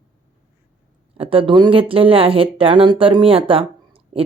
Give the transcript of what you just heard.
आता धुवून घेतलेले आहेत. त्यानंतर मी आता